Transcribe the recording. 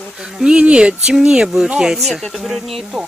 Не-не, темнее будут яйца. Нет, это, говорю, не то.